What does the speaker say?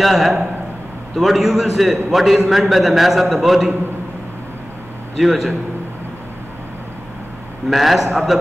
क्या है? तो what you will say, what is meant by the mass of the body? जी बच्चे, mass of the